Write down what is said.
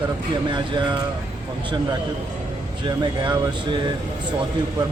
તરફથી અમે આજે આ ફંક્શન રાખ્યું, જે અમે ગયા વર્ષે 100થી ઉપર.